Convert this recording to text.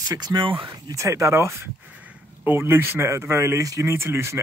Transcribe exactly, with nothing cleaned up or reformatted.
Six mil, you take that off, or loosen it at the very least. You need to loosen it.